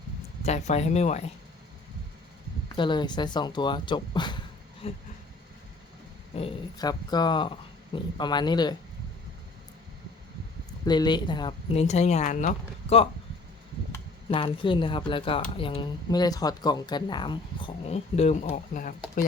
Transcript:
จ่ายไฟให้ไม่ไหว ก็เลยใช้2ตัวจบ ครับก็นี่ประมาณนี้เลย เละๆนะครับ เน้นใช้งานเนาะก็ นานขึ้นนะครับ แล้วก็ยังไม่ได้ถอดกล่องกันน้ำของเดิมออกนะครับก็